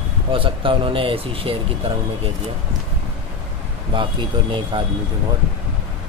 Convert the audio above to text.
हो सकता है उन्होंने ऐसी शेर की तरंग में कह दिया, बाकी तो नेक आदमी थे बहुत।